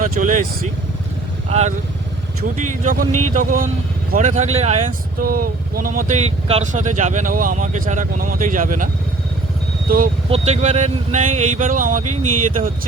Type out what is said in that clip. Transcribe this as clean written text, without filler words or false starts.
চলে এসেছি। আর ছুটি যখন নিই তখন ঘরে থাকলে আয়ান্স তো কোনো মতেই কারোর সাথে যাবে না, ও আমাকে ছাড়া কোনো মতেই যাবে না। তো প্রত্যেকবারের ন্যায় এইবারও আমাকেই নিয়ে যেতে হচ্ছে।